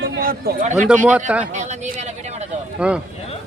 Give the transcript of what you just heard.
1.30. ಹಾಂ.